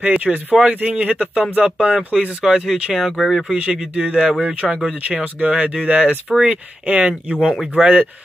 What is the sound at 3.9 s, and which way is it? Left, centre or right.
Speech, right.